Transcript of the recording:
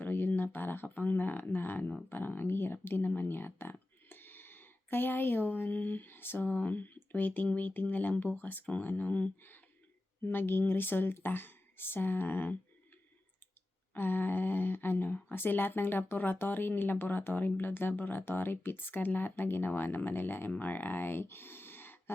Pero yun na, para ka pang na ano, parang ang hirap din naman yata. Kaya yun, so waiting waiting na lang bukas kung anong maging resulta sa ano, kasi lahat ng laboratory ni laboratory, blood laboratory, PET scan, lahat na ginawa naman nila, MRI.